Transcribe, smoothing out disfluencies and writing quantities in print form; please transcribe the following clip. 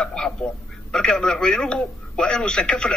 Ku habboon. Marka madaxweynuhu waa inuusan ka fal.